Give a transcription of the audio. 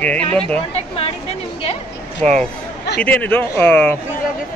ಇಲ್ಲೊಂದು. ಕಾಂಟ್ಯಾಕ್ಟ್ ಮಾಡಿದ್ದೆ ನಿಮಗೆ. ವಾವ್, ಇದೇನಿದು?